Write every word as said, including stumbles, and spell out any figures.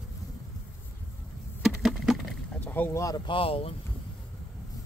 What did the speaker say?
That's a whole lot of pollen.